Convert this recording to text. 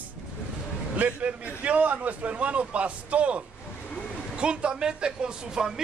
Le permitió a nuestro hermano pastor, juntamente con su familia.